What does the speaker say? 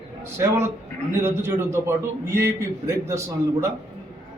సేవలు అన్ని రద్దు చేయడంతో పాటు VIP break దర్శనాలను కూడా.